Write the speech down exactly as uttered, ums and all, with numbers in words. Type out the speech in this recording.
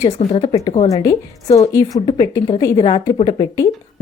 చేసుకున్న తర్వాత పెట్టుకోవాలండి. సో ఈ ఫుడ్ పెట్టిన తర్వాత ఇది రాత్రిపూట పెట్టి.